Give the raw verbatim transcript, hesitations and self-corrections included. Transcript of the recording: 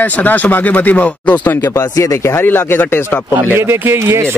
सदा सौभाग्यवती भव। दोस्तों इनके पास ये देखिए हर इलाके का टेस्ट आपको मिलेगा। ये देखिए ये।